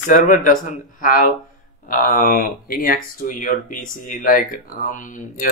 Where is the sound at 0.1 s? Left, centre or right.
Left.